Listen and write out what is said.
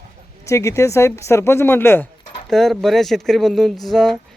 चे गीते साहेब सरपंच म्हटलं तर बऱ्याच शेतकरी बंधूंचा.